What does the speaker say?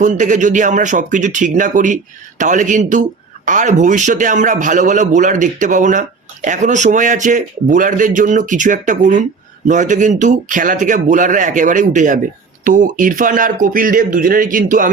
এখন থেকে যদি আমরা সব কিছু ঠিক না করি, তাহলে কিন্তু আর ভবিষ্যতে আমরা ভালো ভালো বোলার দেখতে পাবো না। এখনও সময় আছে, বোলারদের জন্য কিছু একটা করুন, নয়তো কিন্তু খেলা থেকে বোলাররা একেবারে উঠে যাবে। তো ইরফান আর কপিল দেব দুজনেরই কিন্তু আমি